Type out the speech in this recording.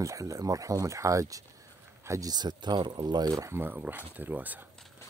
المرحوم الحاج حج الستار الله يرحمه برحمته الواسعة.